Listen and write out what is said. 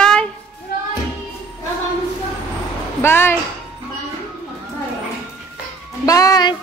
Bye bye bye.